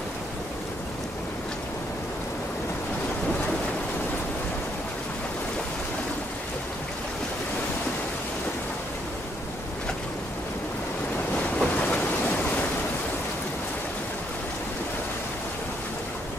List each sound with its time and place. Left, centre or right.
11.5 s waves: centre